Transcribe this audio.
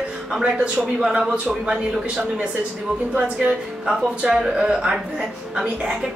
আমরা একটা ছবি বানাবো, ছবি বানিয়ে লোকের সামনে মেসেজ দিব, কিন্তু আজকে কাপ অফ চায়ের আড্ডায় আমি এক এক।